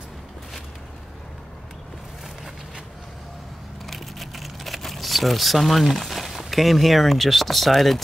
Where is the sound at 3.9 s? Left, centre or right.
Centre.